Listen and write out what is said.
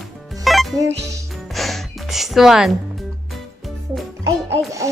This one. Ay.